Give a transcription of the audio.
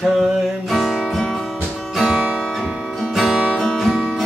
Times.